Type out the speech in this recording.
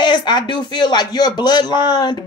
I do feel like your bloodline